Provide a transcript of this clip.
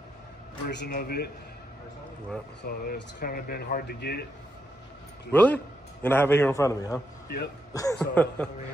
version of it. Right. So it's kind of been hard to get. Really? And I have it here in front of me, huh? Yep. So, I mean,